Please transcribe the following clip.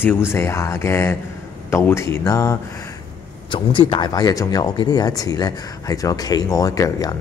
照射下嘅稻田啦。總之大把嘢，仲有我記得有一次呢，係仲有企鵝嘅腳印。